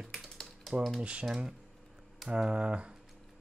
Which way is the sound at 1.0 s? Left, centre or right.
Right.